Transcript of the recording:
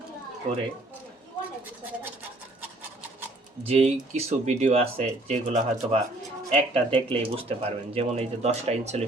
করে যেই কিছু ভিডিও আছে যেগুলো হয়তোবা একটা দেখলেই বুঝতে পারবেন, যেমন এই যে 10টা ইনসুলেশন।